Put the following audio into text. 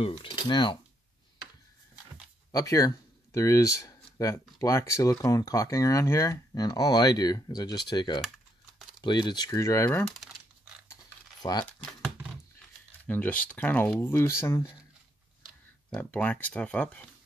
Now, up here, there is that black silicone caulking around here, and all I do is I just take a bladed screwdriver, flat, and just kind of loosen that black stuff up.